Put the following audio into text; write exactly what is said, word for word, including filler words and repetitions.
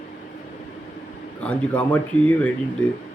காஞ்சி காமாட்சியையும் வேண்டிண்டு.